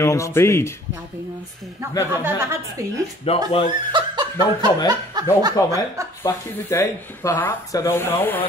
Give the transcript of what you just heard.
On speed. Ribena on speed. Not that I've ever had speed. Not well. No comment. No comment. Back in the day, perhaps. I don't know.